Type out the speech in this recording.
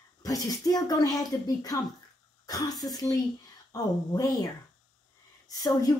But you're still going to have to become consciously aware so you